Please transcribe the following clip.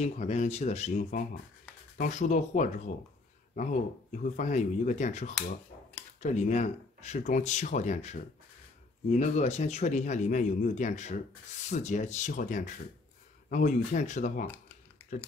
新款变声器的使用方法。当收到货之后，然后你会发现有一个电池盒，这里面是装7号电池。你先确定一下里面有没有电池，4节7号电池。然后有电池的话，这。